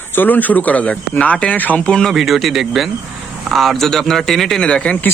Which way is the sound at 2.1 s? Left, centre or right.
Centre.